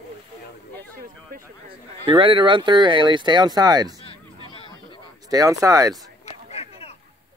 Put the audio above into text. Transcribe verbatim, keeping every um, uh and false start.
Yeah, she was pushing her. Be ready to run through, Haley. Stay on sides. Stay on sides.